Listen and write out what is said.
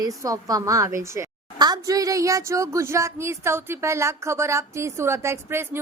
સોંપવામાં આવેલ છે. આપ જોઈ રહ્યા છો ગુજરાતની સૌથી પહેલા ખબર આપતી સુરત એક્સપ્રેસ ન્યૂઝ.